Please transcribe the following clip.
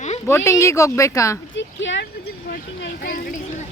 ಬೋಟಿಂಗಿಗೆ ಹೋಗ್ಬೇಕಾ?